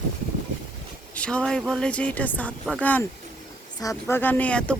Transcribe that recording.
সবাই বলে যে এটা ছাদ বাগান, ছাদ বাগানে এত।